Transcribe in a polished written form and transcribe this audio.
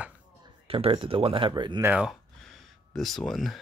Compared to the one I have right now. This one.